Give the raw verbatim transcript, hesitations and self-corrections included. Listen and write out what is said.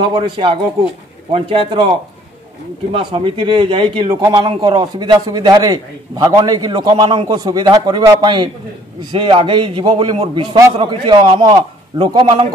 ଭାବରେ ସେ ଆଗକୁ ପଞ୍ଚାୟତର କିମ୍ବା ସମିତିରେ ଯାଇକି ଲୋକମାନଙ୍କର ଅସୁବିଧା ସୁବିଧାରେ ଭାଗ ନେଇକି ଲୋକମାନଙ୍କୁ ସୁବିଧା କରିବା ପାଇଁ ସେ ଆଗେଇ ଯିବ ବୋଲି ମୋର ବିଶ୍ୱାସ ରଖିଛି। ଆଉ ଆମ ଲୋକମାନଙ୍କ।